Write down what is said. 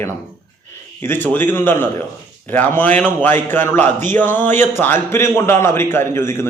ഇത് ചോദിക്കുന്നത് എന്താണെന്നറിയോ? രാമായണം വായിക്കാനുള്ള അതിയായ താല്പര്യം കൊണ്ടാണ് അവർ ഇക്കാര്യം ചോദിക്കുന്നത്.